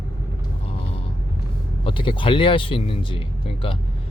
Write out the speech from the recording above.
어떻게 관리할 수 있는지, 그러니까.